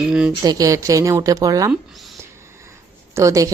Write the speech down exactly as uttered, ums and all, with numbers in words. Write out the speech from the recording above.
থেকে ট্রেনে উঠে পড়লাম। তো দেখে।